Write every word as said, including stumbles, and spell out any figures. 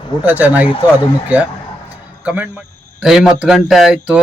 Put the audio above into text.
ಊಟ ಚೆನ್ನಾಗಿತ್ತು, ಅದು ಮುಖ್ಯ. ಕಮೆಂಟ್ ಮಾಡಿ. ಟೈಮ್ ಹತ್ತು ಗಂಟೆ ಆಯಿತು.